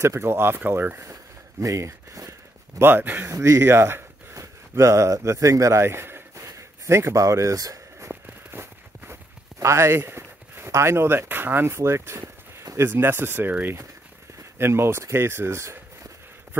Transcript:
Typical off-color me. But the thing that I think about is I know that conflict is necessary in most cases for